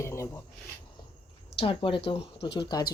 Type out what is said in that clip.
নেব। তারপরে তো প্রচুর কাজ।